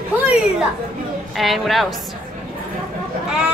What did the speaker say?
Pool. And what else?